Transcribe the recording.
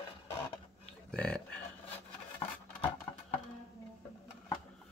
Like that.